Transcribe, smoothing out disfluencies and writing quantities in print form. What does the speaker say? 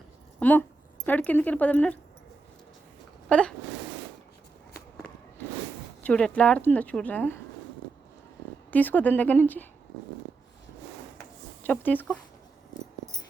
అమ్మో నడు, కిందకి వెళ్ళిపోదాం నడు, పద. చూడు ఎట్లా ఆడుతుందో చూడరా. తీసుకో దాని దగ్గర నుంచి, చెప్పు తీసుకో.